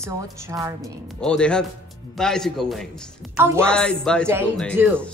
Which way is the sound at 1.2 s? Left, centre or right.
Centre.